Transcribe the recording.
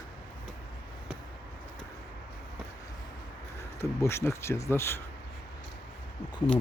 Tabi Boşnakça yazılar okunamıyor.